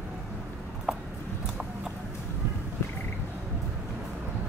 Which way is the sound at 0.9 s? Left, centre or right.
Centre.